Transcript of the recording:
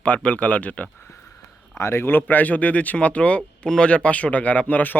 Purple colour যেটা। আর এগুলো প্রাইসও দিয়ে দিচ্ছি মাত্র 15,500 টাকা। আর আপনারা সব।